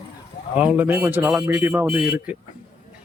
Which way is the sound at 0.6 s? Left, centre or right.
Centre.